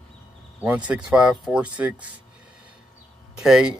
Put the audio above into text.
16546K.